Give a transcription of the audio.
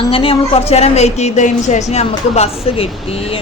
അങ്ങനെ നമ്മൾ കുറച്ച് നേരം വെയിറ്റ് ചെയ്തതിന് ശേഷം നമുക്ക് ബസ് കിട്ടി.